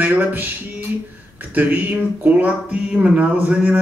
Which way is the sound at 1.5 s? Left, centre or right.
Right.